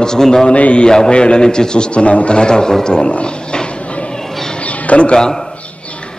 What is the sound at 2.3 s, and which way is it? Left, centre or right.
Speech, left.